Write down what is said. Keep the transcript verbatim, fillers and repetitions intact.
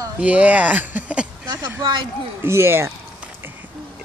Yeah. Like a bridegroom. Yeah.